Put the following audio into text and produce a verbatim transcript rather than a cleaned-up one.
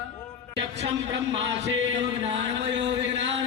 પ્રત્યક્ષમ બ્રહ્માસि. જ્ઞાનમયો વિજ્ઞાન.